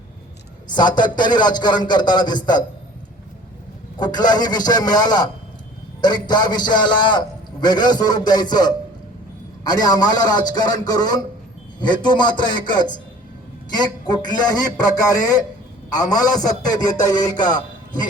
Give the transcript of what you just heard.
सातत्याने राजकारण करताना दिसतात. कुठलाही विषय मिळाला तरी त्या विषयाला वेगळं स्वरूप द्यायचं आणि आम्हाला राजकारण करून हेतू मात्र एकच की कुठल्याही प्रकारे आम्हाला सत्तेत येता येईल का, ही.